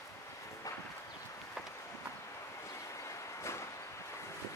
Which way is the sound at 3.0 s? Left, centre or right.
Left.